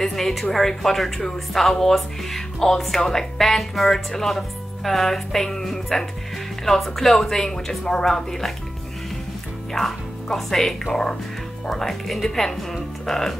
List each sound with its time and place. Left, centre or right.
0.0 s a woman's voice: centre
9.8 s a woman's voice: centre